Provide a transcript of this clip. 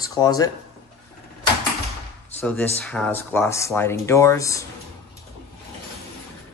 Closet. So this has glass sliding doors.